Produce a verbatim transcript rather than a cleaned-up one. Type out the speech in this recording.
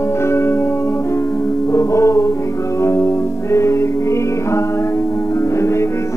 Oh, hold me close, take me high, and make me.